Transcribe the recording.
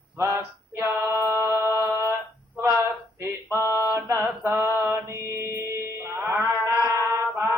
स्वस्त्या स्वस्ति मानसानि।